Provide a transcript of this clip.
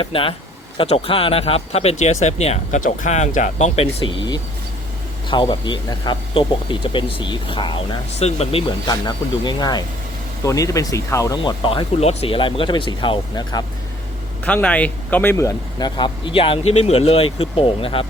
นะ กระจกข้างนะครับ ถ้าเป็น GSF เนี่ยกระจกข้างจะต้องเป็นสี เทาแบบนี้นะครับ ตัวปกติจะเป็นสีขาวนะ ซึ่งมันไม่เหมือนกันนะ คุณดูง่าย ๆ ตัวนี้จะเป็นสีเทาทั้งหมด ต่อให้คุณลดสีอะไรมันก็จะเป็นสีเทานะครับ ข้างในก็ไม่เหมือนนะครับ อีกอย่างที่ไม่เหมือนเลยคือโป่งนะครับ